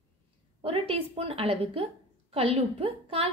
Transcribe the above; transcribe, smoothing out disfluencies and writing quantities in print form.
1 teaspoon அளவுக்கு கல்லுப்பு, 1/4